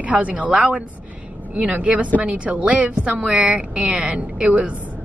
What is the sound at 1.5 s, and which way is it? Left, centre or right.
A woman's voice, right.